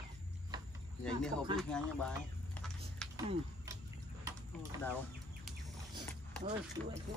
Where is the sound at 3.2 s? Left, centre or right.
Centre.